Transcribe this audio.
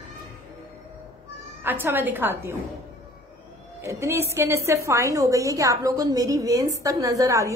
अच्छा मैं दिखाती हूँ, इतनी स्किन इससे फाइन हो गई है कि आप लोगों को मेरी वेन्स तक नजर आ रही।